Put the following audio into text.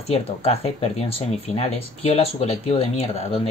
Cierto, KC perdió en semifinales, viola su colectivo de mierda, donde